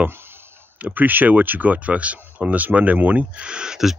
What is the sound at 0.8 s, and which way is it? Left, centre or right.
Speech, right.